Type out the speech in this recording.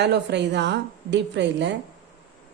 Shallow fry தான், deep ஃப்ரையில்.